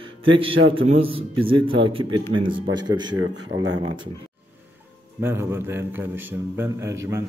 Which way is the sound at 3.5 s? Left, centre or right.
Right.